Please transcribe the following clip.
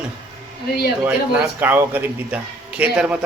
તો આ રીતના કાવો કરીને પીધા ખેતરમાં.